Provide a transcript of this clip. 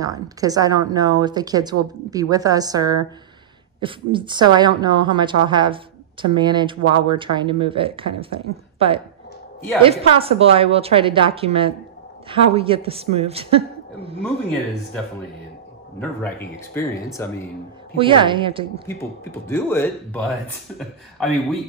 On, because I don't know if the kids will be with us or if, so I don't know how much I'll have to manage while we're trying to move it kind of thing. But yeah, if possible, I will try to document how we get this moved. Moving it is definitely a nerve-wracking experience. I mean, well, yeah, you have to. People do it, but I mean,